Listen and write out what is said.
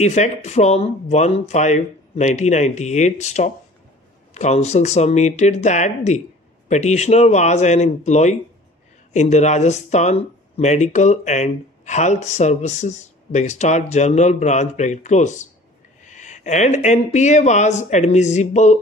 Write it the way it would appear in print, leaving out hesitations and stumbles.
Effect from 1/5/1998 stop. Counsel submitted that the petitioner was an employee in the Rajasthan Medical and Health Services, start General Branch bracket close, and NPA was admissible.